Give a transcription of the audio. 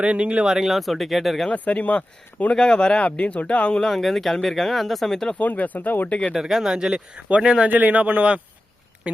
நீங்களும் வரீங்களான்னு சொல்லிட்டு கேட்டிருக்காங்க. சரிம்மா உனக்காக வரேன் அப்படின்னு சொல்லிட்டு அவங்களும் அங்கேருந்து கிளம்பியிருக்காங்க. அந்த சமயத்தில் ஃபோன் பேசுறத ஒட்டு கேட்டிருக்கேன் அந்த அஞ்சலி. உடனே அந்த அஞ்சலி என்ன பண்ணுவா?